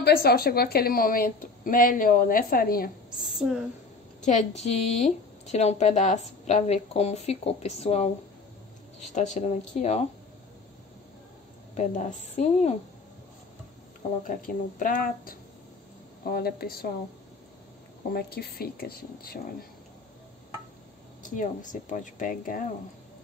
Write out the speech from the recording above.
Pessoal, chegou aquele momento melhor, né, Sarinha? Sim. Que é de tirar um pedaço pra ver como ficou, pessoal. A gente tá tirando aqui, ó. Um pedacinho. Colocar aqui no prato. Olha, pessoal, como é que fica, gente, olha. Aqui, ó, você pode pegar, ó.